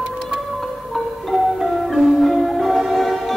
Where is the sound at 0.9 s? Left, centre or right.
Centre.